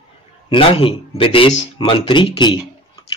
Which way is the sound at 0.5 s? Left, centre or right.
Left.